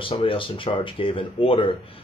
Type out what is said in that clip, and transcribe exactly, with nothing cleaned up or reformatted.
Somebody else in charge gave an order.